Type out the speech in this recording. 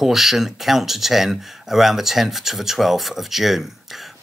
Caution, count to 10 around the 10th to the 12th of June.